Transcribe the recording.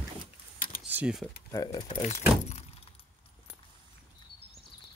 See if it is.